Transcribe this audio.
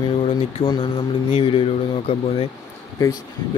കൂടെ നിൽക്കുമെന്നാണ് നമ്മൾ ഇന്ന് ഈ വീഡിയോയിലൂടെ നോക്കാൻ പോകുന്നത് ഗൈസ്.